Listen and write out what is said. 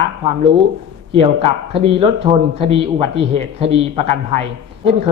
ความรู้เกี่ยวกับคดีรถชน คดีอุบัติเหตุ คดีประกันภัยเช่นเค